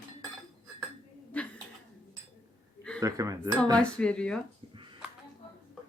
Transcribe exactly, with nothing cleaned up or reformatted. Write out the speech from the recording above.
Dökemedi. Savaş veriyor.